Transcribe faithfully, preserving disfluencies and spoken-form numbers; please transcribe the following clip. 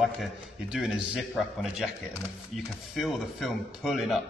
Like a, you're doing a zipper up on a jacket, and the, you can feel the film pulling up.